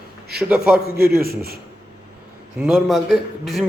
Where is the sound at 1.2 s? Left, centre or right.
Right.